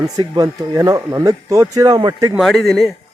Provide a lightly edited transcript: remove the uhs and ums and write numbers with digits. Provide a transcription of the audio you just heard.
ಮನ್ಸಿಗೆ ಬಂತು. ಏನೋ ನನಗೆ ತೋಚಿರೋ ಮಟ್ಟಿಗೆ ಮಾಡಿದ್ದೀನಿ.